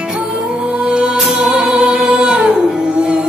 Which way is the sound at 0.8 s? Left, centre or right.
Right.